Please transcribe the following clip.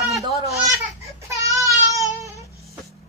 Mindoro.